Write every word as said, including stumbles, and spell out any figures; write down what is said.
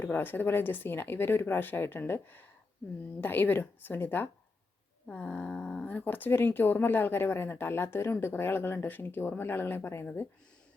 ഒരു പ്രാവശ്യം. അതുപോലെ ജസീന, ഇവരൊരു പ്രാവശ്യമായിട്ടുണ്ട്. ഇതാ ഇവരും സുനിത, അങ്ങനെ കുറച്ച് പേര് എനിക്ക് ഓർമ്മയുള്ള ആൾക്കാരെ പറയുന്നുണ്ട്. അല്ലാത്തവരുണ്ട്, കുറേ ആളുകളുണ്ട്, പക്ഷെ എനിക്ക് ഓർമ്മയുള്ള ആളുകളെ പറയുന്നത്.